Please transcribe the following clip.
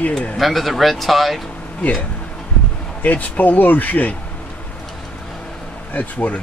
Yeah. Remember the red tide? Yeah. It's pollution. That's what it